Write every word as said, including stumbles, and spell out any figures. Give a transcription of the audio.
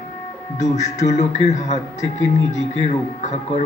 দুষ্ট লোকের হাত থেকে নিজেকে রক্ষা।